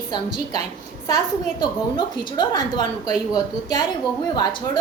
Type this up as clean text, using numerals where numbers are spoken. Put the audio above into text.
સમજી કાંઈ? સાસુએ તો ઘઉંનો ખીચડો રાંધવાનું કહ્યું હતું ત્યારે વહુએ વાછરડો.